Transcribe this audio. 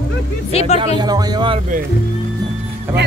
Sí, porque ya lo van a llevar, ve.